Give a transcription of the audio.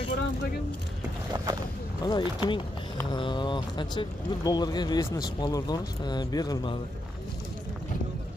Ko'ramiz aka. Mana 2000 qancha bir dollarga esimdan chiqib qoldi, berilmadi.